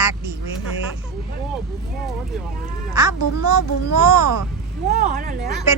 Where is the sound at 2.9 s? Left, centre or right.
Centre.